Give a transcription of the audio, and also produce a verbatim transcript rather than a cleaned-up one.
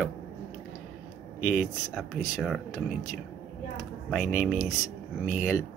It's a pleasure to meet you. My name is Miguel.